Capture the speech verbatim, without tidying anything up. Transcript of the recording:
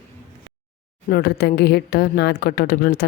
ನೋಡ್ರಿ, ತಂಗಿ ಹಿಟ್ಟು ನಾದ್ ಕೊಟ್ಟೋಡ್ರಿ ಫ್ರೆಂಡ್ಸ್.